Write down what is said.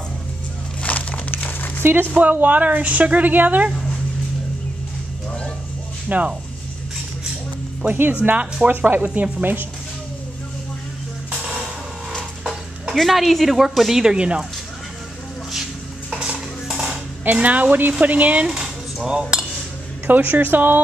So you just boil water and sugar together? No. Boy, he is not forthright with the information. You're not easy to work with either, you know. And now what are you putting in? Salt. Kosher salt.